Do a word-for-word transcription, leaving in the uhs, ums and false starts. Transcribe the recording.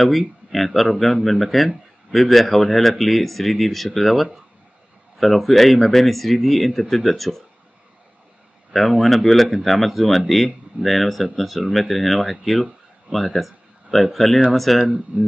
قوي، يعني تقرب جامد من المكان، بيبدأ يحولها لك ل ثري دي بالشكل دوت. فلو في اي مباني ثري دي انت بتبدأ تشوفها. تمام. وهنا بيقول لك انت عملت zoom قد إيه، ده هنا مثلا اتناشر متر، هنا واحد كيلو، وهكذا. طيب خلينا مثلا.